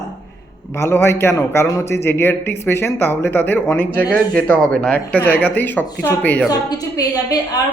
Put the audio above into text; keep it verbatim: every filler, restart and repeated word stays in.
ভালো হয় কেন? কারণ হচ্ছে জেডিয়াট্রিক্স পেশেন্ট, তাহলে তাদের অনেক জায়গায় যেতে হবে না, একটা হ্যাঁ, জায়গাতেই সব কিছু পেয়ে যাবে। সব কিছু পেয়ে যাবে আর।